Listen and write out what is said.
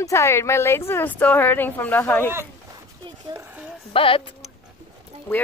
I'm tired. My legs are still hurting from the hike. But we